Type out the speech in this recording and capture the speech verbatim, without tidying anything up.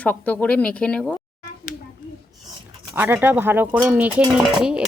শক্ত করে মেখে নেব। আটাটা ভালো করে মেখে নিয়েছি।